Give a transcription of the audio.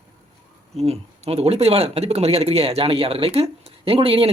நமது ஒளிப்பதிவாளர் மதிப்புக்கு மரியாதைக்குரிய ஜானகி அவர்களுக்கு எங்களுடைய இனிய.